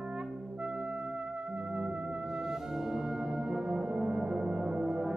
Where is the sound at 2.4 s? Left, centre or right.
Centre.